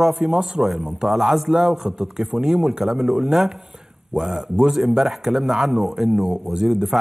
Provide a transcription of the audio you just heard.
في مصر وهي المنطقة العازلة وخطة كيفونيم والكلام اللي قلناه، وجزء امبارح اتكلمنا عنه انه وزير الدفاع.